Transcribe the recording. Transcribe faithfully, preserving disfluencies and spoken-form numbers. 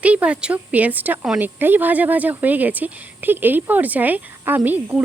দেখতেই পাচ্ছ পেঁয়াজটা অনেকটাই ভাজা ভাজা হয়ে গেছে। ঠিক এই পর্যায়ে আমি গুঁড়ো।